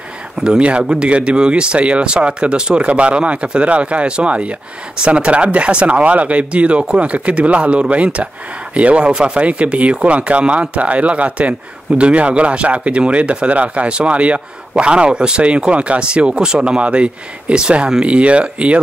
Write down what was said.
Gudoomiyaha guddiga dib u eegista iyo la socodka dastuurka baarlamaanka federaalka ah ee Soomaaliya, Senatar Cabdi Xasan Cawaale Qaybdiid, oo kulanka kadib la hadla warbaahinta, ayaa waxa uu faahfaahin ka bixiyey kulanka maanta ay la qaateen gudoomiyaha Golaha Shacabka Jamhuuriyadda Federaalka ah ee Soomaaliya, waxaana uu xusay in kulankaasi uu kusoo dhammaaday isfaham iyo iyadoo.